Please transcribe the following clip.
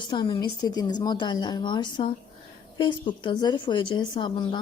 Göstermemi istediğiniz modeller varsa Facebook'ta Zarif Oyacı hesabından.